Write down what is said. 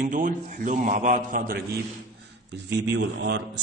دول احلهم مع بعض هقدر أجيب ال VB وال R.